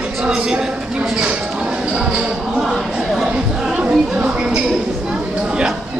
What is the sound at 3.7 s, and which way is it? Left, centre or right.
Music, right.